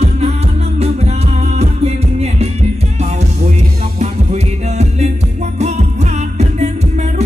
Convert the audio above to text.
นานแล้วเมื่อเวลาเย็นเย็นเป่าคุยแล้วควันคุยเดินเล่นว่าคอขาดกระเด็นไม่รู้